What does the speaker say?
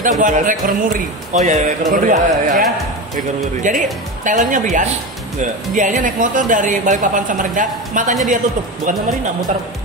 Kita buat rekor muri. Oh iya, rekor muri. Berdua, ya. Rekor muri. Jadi talentnya Brian, dianya naik motor dari Balikpapan Samarinda, matanya dia tutup. Bukan Samarinda, mutar.